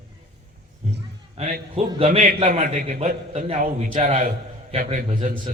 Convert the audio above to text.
અને ખૂબ ગમે એટલા માટે કે બસ તમને આવો વિચાર આવ્યો કે આપણે ભજન.